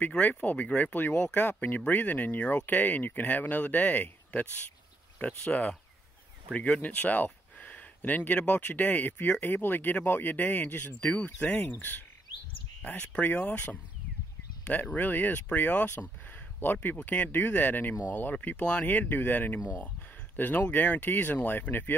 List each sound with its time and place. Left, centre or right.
0.2 s speech: left
12.8 s speech: left
15.0 s speech: left
19.8 s a sound: left
20.7 s speech: left